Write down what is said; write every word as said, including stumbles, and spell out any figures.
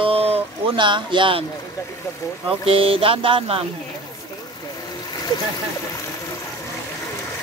Una, yan. Okay, dahan-dahan, ma'am.